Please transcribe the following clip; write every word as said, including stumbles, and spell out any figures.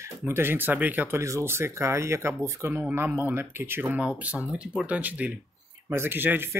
Muita gente sabe que atualizou o C K e acabou ficando na mão, né? Porque tirou uma opção muito importante dele. Mas aqui já é diferente.